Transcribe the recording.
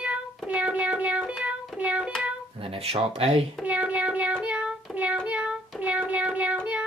And then F sharp A.